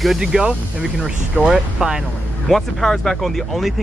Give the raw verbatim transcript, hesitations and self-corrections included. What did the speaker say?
Good to go, and we can restore it finally. Once the power's back on, the only thing